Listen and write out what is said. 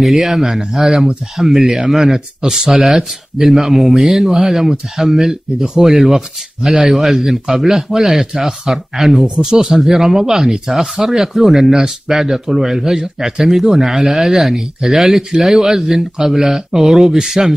لأمانة، هذا متحمل لأمانة الصلاة بالمأمومين، وهذا متحمل لدخول الوقت، فلا يؤذن قبله ولا يتأخر عنه، خصوصا في رمضان يتأخر يأكلون الناس بعد طلوع الفجر يعتمدون على أذانه. كذلك لا يؤذن قبل غروب الشمس.